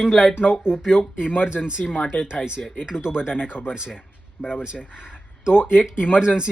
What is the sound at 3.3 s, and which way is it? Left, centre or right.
Speech, left.